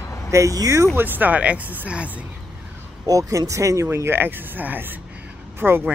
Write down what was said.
That you would start exercising or continuing your exercise program.